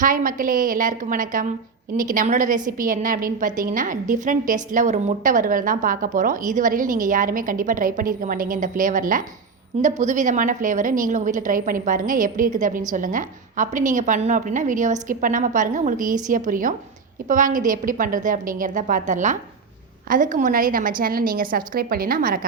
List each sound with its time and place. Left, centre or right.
0.0 s a woman's voice: right